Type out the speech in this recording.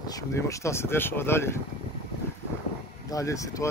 Ćemo da vidimo šta se dešava dalje. Dalje je situacija.